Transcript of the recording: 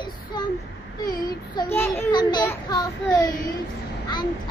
Some food so we can make our food and.